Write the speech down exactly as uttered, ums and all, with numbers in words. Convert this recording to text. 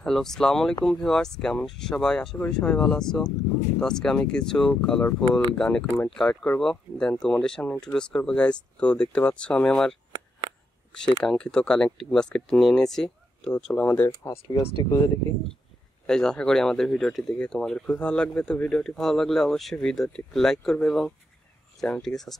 Hello, আসসালামু আলাইকুম viewers, কেমন আছো সবাই? আশা করি সবাই ভালো আছো। তো আজকে আমি কিছু কালারফুল গান ইকুইপমেন্ট কালেক্ট করব, দেন তোমাদের সামনে ইন্ট্রোডিউস করবো গাইস। তো দেখতে পাচ্ছ আমি আমার সেই কাঙ্ক্ষিত কালেক্টিং বাস্কেটটি নিয়ে নিয়েছি। তো চলো আমাদের ফার্স্ট গাছটি খুঁজে দেখি। গাইস, আশা করি আমাদের ভিডিওটি দেখে তোমাদের খুবই ভালো লাগবে। তো ভিডিওটি ভালো লাগলে অবশ্যই ভিডিওটি লাইক করবে এবং চ্যানেলটিকে সাবস্ক্রাইব।